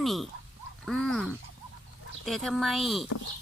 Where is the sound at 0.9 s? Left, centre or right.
Centre.